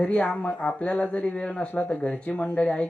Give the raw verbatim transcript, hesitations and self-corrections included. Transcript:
घरी आम आपल्याला जरी वेळ नसला तर घरची मंडळी ऐक.